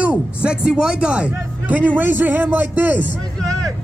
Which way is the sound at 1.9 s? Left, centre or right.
Right.